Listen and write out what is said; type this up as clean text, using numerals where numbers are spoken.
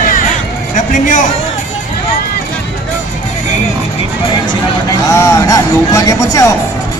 Replinyo. Okay, engage pa rin si number 19. Ah, na, lubag yapon siya oh.